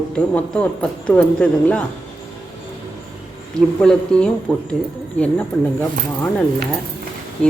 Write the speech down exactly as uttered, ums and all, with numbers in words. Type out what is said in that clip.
போட்டு மொத்தம் ஒரு பத்து வந்ததுங்களா? இவ்வளத்தையும் போட்டு என்ன பண்ணுங்க, வாணலில்.